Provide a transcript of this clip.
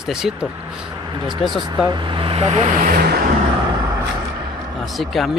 Tecito. Los quesos está bueno. Así que, amigos.